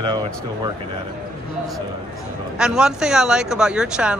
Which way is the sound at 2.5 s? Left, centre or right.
Centre.